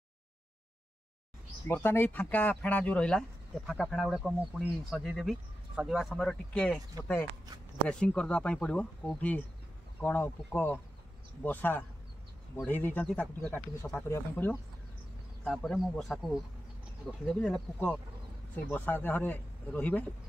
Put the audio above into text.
ବର୍ତ୍ତମାନ ଏଇ ଫାଙ୍କା ଫେଣା ଯେଉଁ ରହିଲା, ଏ ଫାଙ୍କା ଫେଣା ଗୁଡ଼ାକ ମୁଁ ପୁଣି ସଜେଇଦେବି। ସଜେଇବା ସମୟରେ ଟିକେ ମୋତେ ଡ୍ରେସିଂ କରିଦେବା ପାଇଁ ପଡ଼ିବ। କେଉଁଠି କ'ଣ ପୋକ ବସା ବଢ଼େଇ ଦେଇଛନ୍ତି, ତାକୁ ଟିକେ କାଟିକି ସଫା କରିବା ପାଇଁ ପଡ଼ିବ। ତାପରେ ମୁଁ ବସାକୁ ରଖିଦେବି, ହେଲେ ପୋକ ସେଇ ବସା ଦେହରେ ରହିବେ।